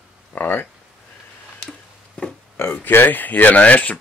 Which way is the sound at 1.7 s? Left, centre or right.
Centre.